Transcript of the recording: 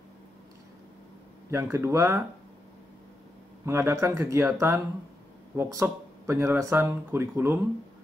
Yang kedua, mengadakan kegiatan workshop penyelarasan kurikulum.